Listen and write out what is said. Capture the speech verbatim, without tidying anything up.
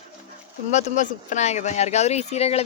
ತುಂಬ ತುಂಬ ಸೂಪರ್ ಆಗಿದೆ. ಯಾರಿಗಾದ್ರೂ ಈ ಸೀರೆಗಳು.